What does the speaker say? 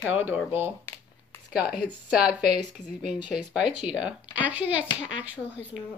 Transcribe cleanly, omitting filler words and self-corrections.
How adorable. He's got his sad face because he's being chased by a cheetah. Actually, that's actual his normal.